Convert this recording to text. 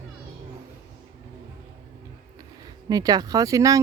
นี่จ้ะเขาสินั่ง